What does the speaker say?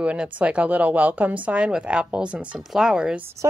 And it's like a little welcome sign with apples and some flowers. So